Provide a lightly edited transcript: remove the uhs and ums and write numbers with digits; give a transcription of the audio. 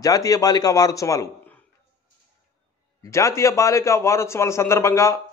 జాతీయ బాలికా వారోత్సవాలు. జాతీయ బాలికా వారోత్సవాల సందర్భంగా.